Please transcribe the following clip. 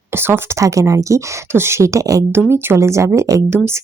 Soft থাকে না আর কি, তো সেটা একদমই চলে যাবে, একদম।